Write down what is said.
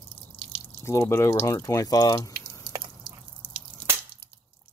It's a little bit over 125.